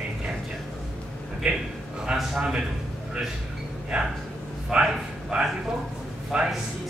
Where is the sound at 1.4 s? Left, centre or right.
Centre.